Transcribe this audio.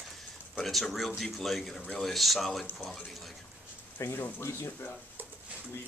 But it's a real deep league and a really solid quality league. And you don't, What is it about?